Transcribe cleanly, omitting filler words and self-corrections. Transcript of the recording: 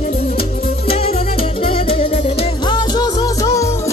Hai, sus, sus, sus!